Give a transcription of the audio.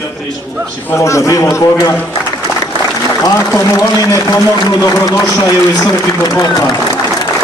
Psihologa, bilo koga. Ako mu oni ne pomognu, dobrodošao je u crkvi kod popa.